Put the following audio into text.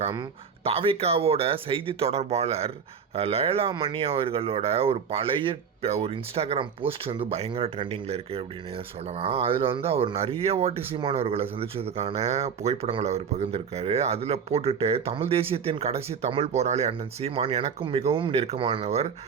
தவெகவோட செய்தி தொடர்பாளர் லயோலா மணி அவர்களோட ஒரு பழைய ஒரு இன்ஸ்டாகிராம் போஸ்ட் வந்து பயங்கர ட்ரெண்டிங்கில் இருக்குது அப்படின்னு சொல்லலாம். அதில் வந்து அவர் நிறைய வாட்டி சீமானவர்களை சந்திச்சதுக்கான புகைப்படங்களை அவர் பகிர்ந்திருக்காரு. அதில் போட்டுட்டு, தமிழ் தேசியத்தின் கடைசி தமிழ் போராளி அண்ணன் சீமான் எனக்கும் மிகவும் நெருக்கமானவர்.